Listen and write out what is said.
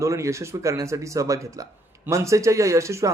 आंदोलन यशस्वी करण्यासाठी सहभाग घेतला. मनसेच्या या यशस्वी.